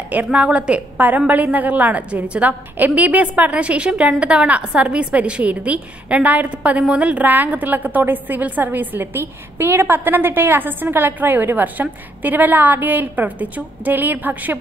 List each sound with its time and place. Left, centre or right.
0.1 s a woman's voice: centre